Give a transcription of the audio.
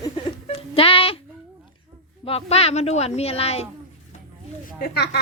ใจ บอกป้ามาด่วนมีอะไร